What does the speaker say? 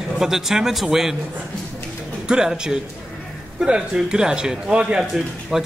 But determined to win. Good attitude. Good attitude. Good attitude. I like the attitude. I like.